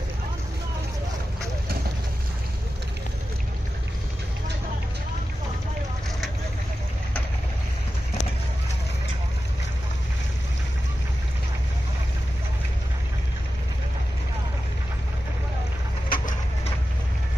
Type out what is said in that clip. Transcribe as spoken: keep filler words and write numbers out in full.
(no speech)